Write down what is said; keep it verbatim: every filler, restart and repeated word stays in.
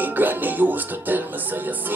Granny used to tell me, say you see.